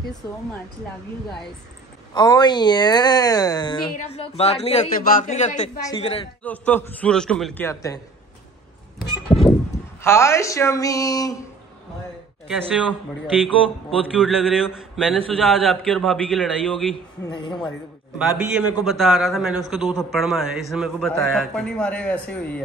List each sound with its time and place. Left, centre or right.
2.1 s speech: centre
5.8 s a man's voice: centre
10.0 s speech: centre
12.4 s a man's voice: centre
17.3 s speech: centre
18.4 s a man's voice: centre